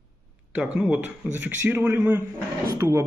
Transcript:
Так, ну вот, зафиксировали мы. Стул.